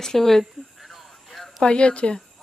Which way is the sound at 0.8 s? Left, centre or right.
Centre.